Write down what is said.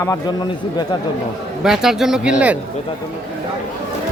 আমার জন্য নিচ্ছি, বেচার জন্য। বেচার জন্য কিনলেন? বেচার জন্য কিনলাম।